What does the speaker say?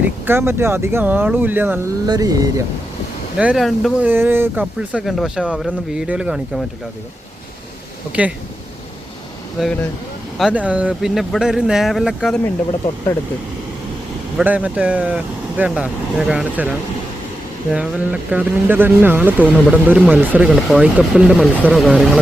ഇരിക്കാൻ പറ്റിയ അധികം ആളും ഇല്ല, നല്ലൊരു ഏരിയ. പിന്നെ രണ്ട് കപ്പിൾസൊക്കെ ഉണ്ട്, പക്ഷെ അവരൊന്നും വീഡിയോയിൽ കാണിക്കാൻ പറ്റില്ല അധികം. ഓക്കെ, അതാണ് അത്. പിന്നെ ഇവിടെ ഒരു നേവൽ അക്കാദമി ഉണ്ട് ഇവിടെ തൊട്ടടുത്ത്. ഇവിടെ മറ്റേ ഇത് കണ്ട, ഞാൻ കാണിച്ചു തരാം. നേവൽ അക്കാദമിന്റെ തന്നെ ആണ് തോന്നുന്നു. ഇവിടെ എന്തോ ഒരു മത്സരം കണ്ടു, പായ്ക്കപ്പലിന്റെ മത്സരമോ കാര്യങ്ങളൊക്കെ.